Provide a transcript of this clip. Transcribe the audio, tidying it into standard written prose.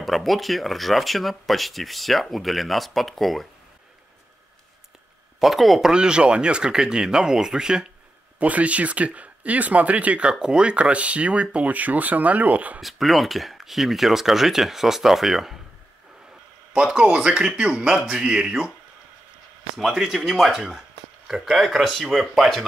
Обработки ржавчина почти вся удалена с подковы. Подкова пролежала несколько дней на воздухе после чистки. И смотрите, какой красивый получился налет из пленки. Химики, расскажите состав ее. Подкову закрепил над дверью. Смотрите внимательно, какая красивая патина.